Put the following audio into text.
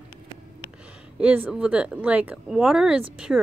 Is like water is pure.